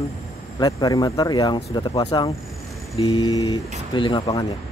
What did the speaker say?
LED perimeter yang sudah terpasang di sekeliling lapangan ya.